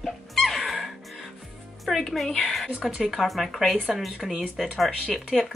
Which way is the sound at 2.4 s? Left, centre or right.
Centre.